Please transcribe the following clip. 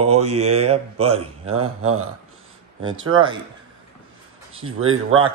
Oh yeah, buddy. Uh-huh. That's right. She's ready to rock.